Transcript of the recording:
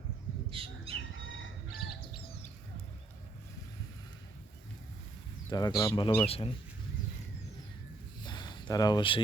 যারা গ্রাম ভালোবাসেন তারা অবশ্যই।